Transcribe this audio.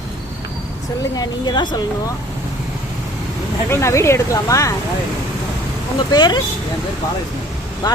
சொல்லுங்க, நீங்க தான் சொல்லணும். நான் வீடியோ எடுக்கலாமா? உங்க பேரு? என் பேர் பாலகிருஷ்ணன்.